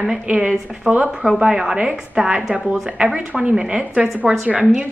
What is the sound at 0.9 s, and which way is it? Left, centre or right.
Speech, right.